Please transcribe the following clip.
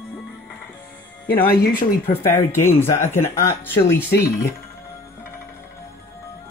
You know, I usually prefer games that I can actually see.